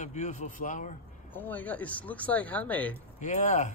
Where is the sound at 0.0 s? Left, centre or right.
Left.